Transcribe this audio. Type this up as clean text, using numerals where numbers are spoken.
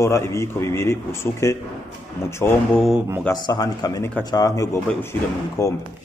Ibiyiko 2 usuke mu combo, mu gasahani kameneka, canke ugombe ushire mu gikombe.